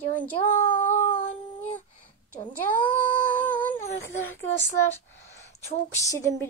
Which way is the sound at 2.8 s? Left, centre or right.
Centre.